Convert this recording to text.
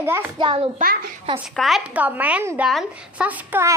Guys, jangan lupa subscribe, komen, dan subscribe.